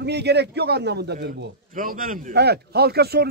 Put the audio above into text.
Gerek yok anlamındadır bu. Kral benim diyor. Evet, halka sor.